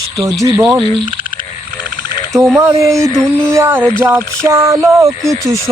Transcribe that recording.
জীবন। তোমার এই দুনিয়ার ঝাপসালো কিছু।